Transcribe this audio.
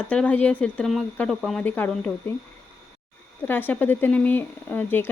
पातळ भाजी असेल तर मग एका टोपामध्ये काढून ठेवते. तर अशा पद्धतीने मी जे.